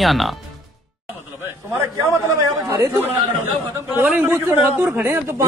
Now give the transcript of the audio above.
तुम्हारा क्या मतलब है? अरे तो पोलिंग बूथ से बहुत दूर खड़े हैं अब तो।